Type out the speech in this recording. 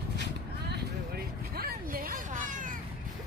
なんでやだ。